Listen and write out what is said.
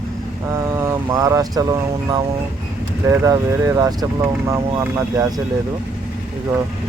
మహారాష్ట్రలో ఉన్నాము లేదా వేరే రాష్ట్రంలో ఉన్నాము అన్న ధ్యాస లేదు. ఇగో.